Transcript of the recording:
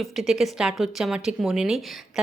থেকে স্টার্ট হচ্ছে, আমার ঠিক মনে নেই।